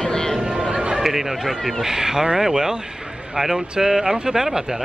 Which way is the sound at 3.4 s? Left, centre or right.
Centre.